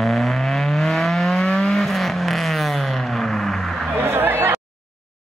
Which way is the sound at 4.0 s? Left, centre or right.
Right.